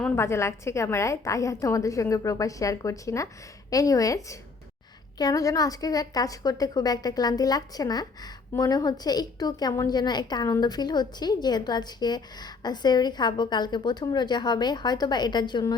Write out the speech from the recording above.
কেমন বাজে লাগছে ক্যামেরায়, তাই আর তোমাদের সঙ্গে প্রপার শেয়ার করছি না। এনিওয়েজ, কেন যেন আজকে কাজ করতে খুব একটা ক্লান্তি লাগছে না, মনে হচ্ছে একটু কেমন যেন একটা আনন্দ ফিল হচ্ছে, যেহেতু আজকে সেহরি খাবো, কালকে প্রথম রোজা হবে, হয়তো বা এটার জন্য।